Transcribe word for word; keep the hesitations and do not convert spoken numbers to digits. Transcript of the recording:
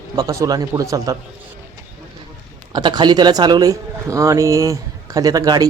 बकासूरला आणि पुढे चालतात. आता खाली त्याला चालवलं आहे आणि खाली आता गाडी.